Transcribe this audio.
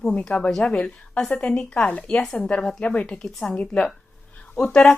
भूमिका बजावेल, असं त्यांनी काल या संदर्भातल्या बैठकीत सांगितलं. उत्तरा.